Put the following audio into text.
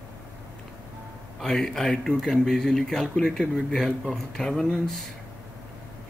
I2 can be easily calculated with the help of Thevenin's.